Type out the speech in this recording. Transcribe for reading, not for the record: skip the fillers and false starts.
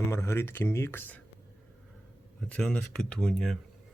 Маргаритки мікс. А це у нас петунія.